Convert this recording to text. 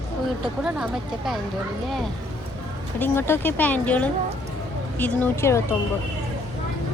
വീട്ടിൽ കൂടെ ഇടാൻ പറ്റിയ പാൻറ്റുകളില്ലേ? ഇവിടെ ഇങ്ങോട്ടൊക്കെ പാൻറ്റുകൾ 279.